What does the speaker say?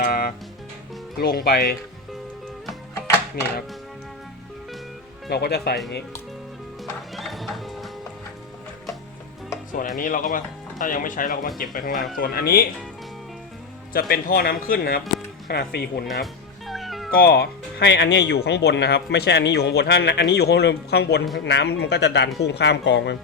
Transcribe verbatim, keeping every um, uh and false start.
ลงไป นี่ครับ เราก็จะใส่อย่างนี้ ส่วนอันนี้เราก็มาถ้ายังไม่ใช้เราก็มาเก็บไปข้างล่าง ส่วนอันนี้ จะเป็นท่อน้ำขึ้นนะครับ ขนาดสี่หุ่นนะครับ ก็ให้อันนี้อยู่ข้างบนนะครับ ไม่ใช่อันนี้อยู่ข้างบนถ้าอันนี้อยู่ข้างบนข้างบนน้ำมันก็จะดันพุ่งข้ามกองมัน